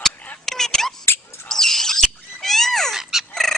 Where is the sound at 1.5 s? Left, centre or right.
Centre.